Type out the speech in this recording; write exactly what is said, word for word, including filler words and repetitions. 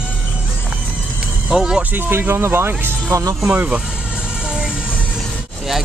Oh, watch these people on the bikes. Come on, knock them over. Yeah.